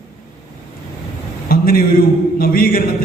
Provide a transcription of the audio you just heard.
അങ്ങനെ ഒരു നവീകരണത്തിന്.